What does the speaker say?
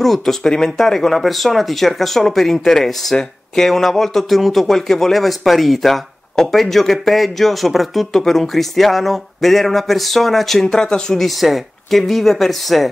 Brutto sperimentare che una persona ti cerca solo per interesse, che una volta ottenuto quel che voleva è sparita. O peggio che peggio, soprattutto per un cristiano, vedere una persona centrata su di sé, che vive per sé.